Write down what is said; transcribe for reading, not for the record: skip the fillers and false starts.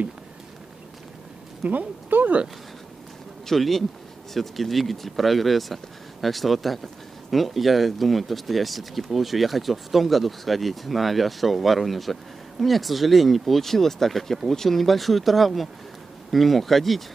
Ну, тоже. Че, лень, все-таки двигатель прогресса. Так что вот так вот. Ну, я думаю, то, что я все-таки получу. Я хотел в том году сходить на авиашоу в Воронеже. У меня, к сожалению, не получилось, так как я получил небольшую травму. Не мог ходить.